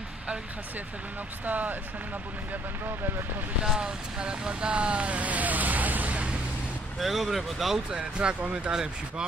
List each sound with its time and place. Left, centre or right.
1.4 s speech: right
3.6 s speech: centre
7.0 s speech: centre
7.9 s speech: right